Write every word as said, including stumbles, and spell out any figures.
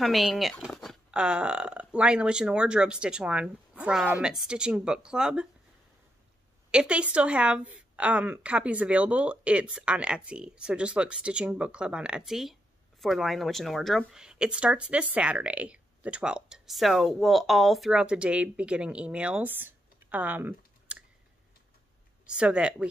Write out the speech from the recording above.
Coming uh, Lion the Witch in the Wardrobe stitch along from Stitching Book Club. If they still have um, copies available, it's on Etsy. So just look Stitching Book Club on Etsy for The Lion, the Witch, and the Wardrobe. It starts this Saturday, the twelfth. So we'll all throughout the day be getting emails um, so that we